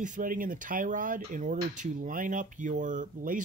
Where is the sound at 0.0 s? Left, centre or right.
Right.